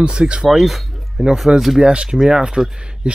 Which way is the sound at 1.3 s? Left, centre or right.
Centre.